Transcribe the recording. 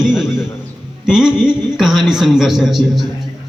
ती कहाणी संघर्षाची.